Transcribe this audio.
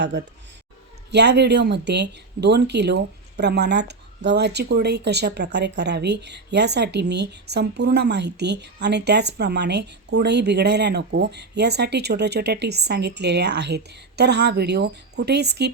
स्वागत. या व्हिडिओमध्ये 2 किलो प्रमाणात गव्हाची कुरडई कशा प्रकारे करावी यासाठी मी संपूर्ण माहिती आणि त्याचप्रमाणे कुरडई बिघडायला नको यासाठी छोट्या छोट्या टिप्स सांगितलेल्या आहेत. तर हा व्हिडिओ कुठेही स्किप